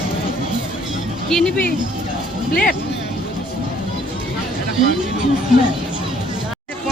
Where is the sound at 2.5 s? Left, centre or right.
Left.